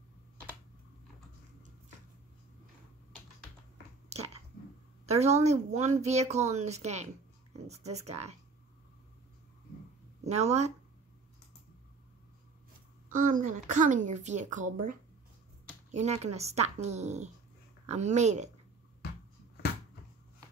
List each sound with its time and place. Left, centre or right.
4.1 s chewing: right
5.0 s a woman's voice: right
10.2 s speech: right
13.1 s speech: right